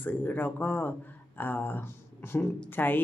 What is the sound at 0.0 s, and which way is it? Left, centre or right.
Speech, left.